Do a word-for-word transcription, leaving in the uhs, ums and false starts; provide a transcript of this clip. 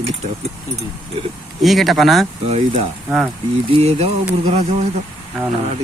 ఈ గెటపనా? ఇదా? ఆ, ఇది ఏదో మృగరాజం ఏదో. అవునా?